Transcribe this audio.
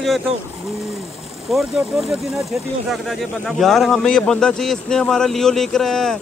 यार हमें ये बंदा चाहिए, इसने हमारा लियो लेकर आया है।